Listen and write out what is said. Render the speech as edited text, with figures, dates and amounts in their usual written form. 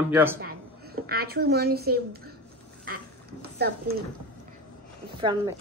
Yes. Dad, I actually want to say something from.